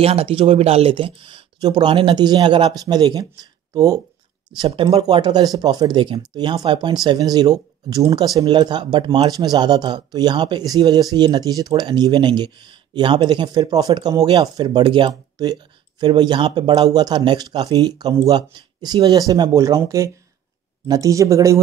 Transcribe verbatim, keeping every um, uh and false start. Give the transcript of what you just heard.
यहाँ नतीजों पर भी डाल लेते हैं। तो जो पुराने नतीजे हैं अगर आप इसमें देखें तो सितंबर क्वार्टर का जैसे प्रॉफिट देखें तो यहाँ five point seven zero, जून का सिमिलर था बट मार्च में ज़्यादा था, तो यहाँ पे इसी वजह से ये नतीजे थोड़े अनइवन हैंगे। यहाँ पे देखें फिर प्रॉफिट कम हो गया, फिर बढ़ गया, तो फिर वह यहाँ पे बढ़ा हुआ था, नेक्स्ट काफ़ी कम हुआ। इसी वजह से मैं बोल रहा हूँ कि नतीजे बिगड़े हुए।